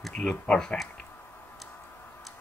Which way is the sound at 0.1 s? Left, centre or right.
Centre.